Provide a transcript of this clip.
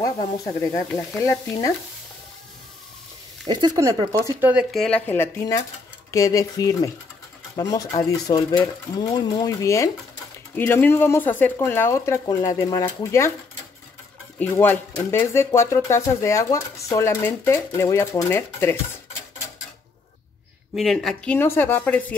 Vamos a agregar la gelatina. Esto es con el propósito de que la gelatina quede firme. Vamos a disolver muy muy bien. Y lo mismo vamos a hacer con la otra, con la de maracuyá. Igual, en vez de 4 tazas de agua, solamente le voy a poner 3. Miren, aquí no se va a apreciar.